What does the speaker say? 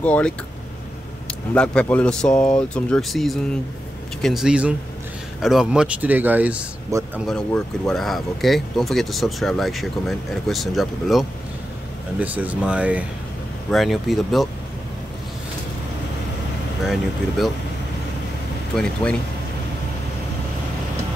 Garlic, black pepper, a little salt, some jerk season, chicken season. I don't have much today, guys, but I'm gonna work with what I have, okay? Don't forget to subscribe, like, share, comment. Any question, drop it below. And this is my brand new Peterbilt. Brand new Peterbilt 2020.